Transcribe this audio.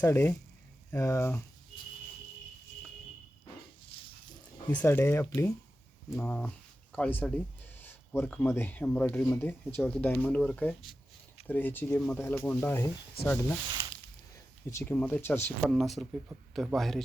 साडी, ही साडी आहे आपली काळी साडी वर्कमध्ये, एम्ब्रॉयडरीमध्ये. ह्याच्यावरती डायमंड वर्क आहे. तर ह्याची किंमत, ह्याला गोंडा आहे साडीला, ह्याची किंमत आहे 450 रुपये फक्त. बाहेर.